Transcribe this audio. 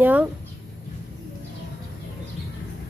Nhớ.